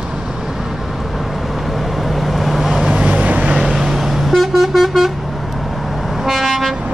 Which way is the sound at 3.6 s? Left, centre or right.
Centre.